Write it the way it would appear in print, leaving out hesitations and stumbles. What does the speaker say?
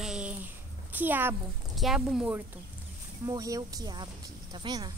Quiabo. Quiabo morto. Morreu o quiabo aqui, tá vendo?